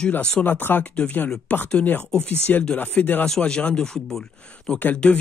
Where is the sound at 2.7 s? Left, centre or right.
Left.